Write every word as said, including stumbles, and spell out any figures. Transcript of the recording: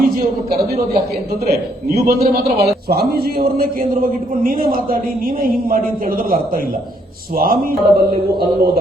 ಸ್ವಾಮೀಜಿಯವ್ರನ್ನ ಕರೆದಿರೋದು ಯಾಕೆ ಅಂತಂದ್ರೆ, ನೀವು ಬಂದ್ರೆ ಮಾತ್ರ ಬಹಳ ಸ್ವಾಮೀಜಿಯವರನ್ನೇ ಕೇಂದ್ರವಾಗಿ ಇಟ್ಕೊಂಡು ನೀವೇ ಮಾತಾಡಿ, ನೀವೇ ಹಿಂಗ್ ಮಾಡಿ ಅಂತ ಹೇಳಿದ್ರಲ್ಲಿ ಅರ್ಥ ಇಲ್ಲ. ಸ್ವಾಮಿ ಮಾಡಬಲ್ಲೆವು ಅನ್ನೋದ.